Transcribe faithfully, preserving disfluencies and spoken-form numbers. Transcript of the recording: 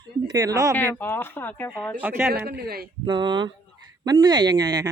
เดินรอบเนี่ย แค่พอแค่พอ เอาแค่นั้น ก็เหนื่อย เหรอ มันเหนื่อยยังไงอะคะ?